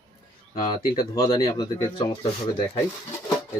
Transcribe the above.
তিনটা ধোঁয়াদানি আপনাদেরকে চমৎকারভাবে দেখাই।